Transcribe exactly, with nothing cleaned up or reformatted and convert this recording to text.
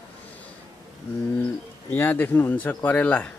यहाँ देख्नुहुन्छ करेला।